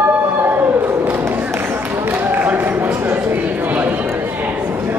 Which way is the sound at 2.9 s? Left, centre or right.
Right.